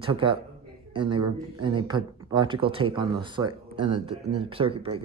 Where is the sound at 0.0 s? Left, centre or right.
Centre.